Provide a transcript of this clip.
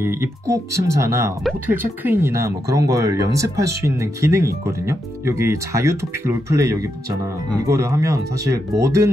입국 심사나 호텔 체크인이나 뭐 그런 걸 연습할 수 있는 기능이 있거든요. 여기 자유 토픽 롤플레이 여기 붙잖아. 이거를 하면 사실 뭐든